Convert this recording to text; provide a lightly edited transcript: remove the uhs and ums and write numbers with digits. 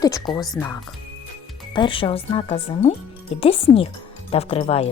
Точку ознак. Перша ознака зими – іде сніг та вкриває.